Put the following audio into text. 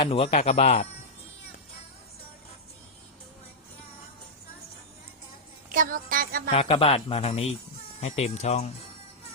หนูก็กากบาท กระบอกกากบา กากบาทมาทางนี้อีกให้เต็มช่อง